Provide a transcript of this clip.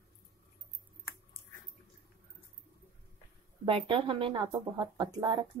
Batter हमें ना तो बहुत पतला रखना।